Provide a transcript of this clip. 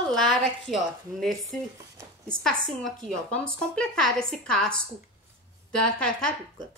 Colar aqui, ó, nesse espacinho aqui, ó. Vamos completar esse casco da tartaruga.